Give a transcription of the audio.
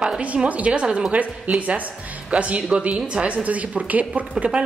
Padrísimos, y llegas a las mujeres lisas, así godín, ¿sabes? Entonces dije, ¿por qué? ¿Por qué para